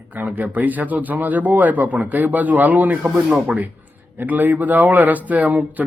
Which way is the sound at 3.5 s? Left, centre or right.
Right.